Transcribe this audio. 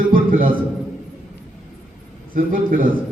Simple philosophy, simple philosophy.